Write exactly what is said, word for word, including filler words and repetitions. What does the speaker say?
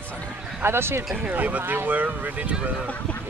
I thought she had been here. Yeah, but they were really together.